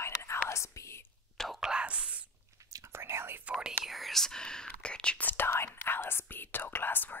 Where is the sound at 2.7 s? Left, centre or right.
Right.